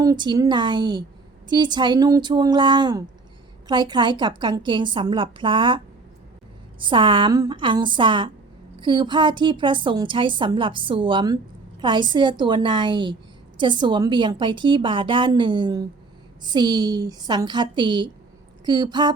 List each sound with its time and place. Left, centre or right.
0.0 s a woman's voice: centre